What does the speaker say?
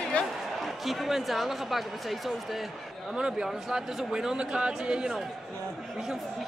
Yeah. Keeper went down like a bag of potatoes there. I'm gonna be honest, lad, there's a win on the cards here, you know. Yeah. We can.